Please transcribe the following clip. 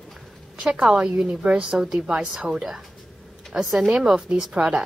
Check our universal device holder. As the name of this product,